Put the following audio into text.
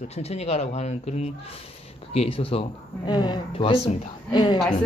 천천히 가라고 하는 그런 그게 있어서 예, 좋았습니다. 예. 말씀.